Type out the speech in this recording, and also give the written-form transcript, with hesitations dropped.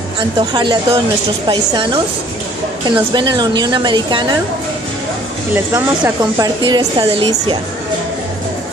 Antojarle a todos nuestros paisanos que nos ven en la Unión Americana y les vamos a compartir esta delicia.